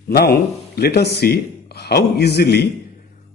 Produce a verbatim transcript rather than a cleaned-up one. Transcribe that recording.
Now let us see how easily